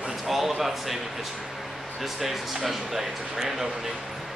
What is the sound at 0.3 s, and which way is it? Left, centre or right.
Speech, centre.